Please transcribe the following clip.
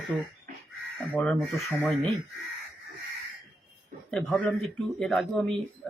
তো বলার মতো সময় নেই, তাই ভাবলাম যে একটু, এর আগেও আমি